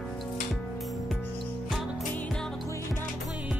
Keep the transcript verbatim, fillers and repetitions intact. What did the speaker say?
I'm a queen, I'm a queen, I'm a queen.